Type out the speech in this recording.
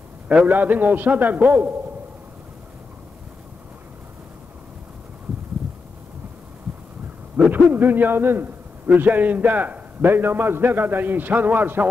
Evladın olsa da kov. Bütün dünyanın üzerinde beynamaz ne kadar insan varsa.